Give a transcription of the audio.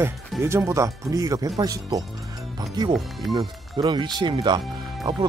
예전보다 분위기가 180도 바뀌고 있는 그런 위치입니다. 앞으로.